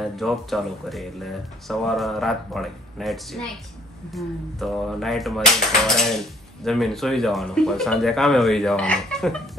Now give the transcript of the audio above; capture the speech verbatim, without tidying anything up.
Job ચાલુ કરી એટલે સવાર રાત પડે, નાઇટ શિફ્ટ. તો નાઇટમાં સવારે આવીને જમીન સૂઈ જવાનું, પણ સાંજે કામે વહી જવાનું.